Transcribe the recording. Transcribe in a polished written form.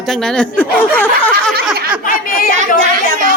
ทั้งนั้น ไม่มียัง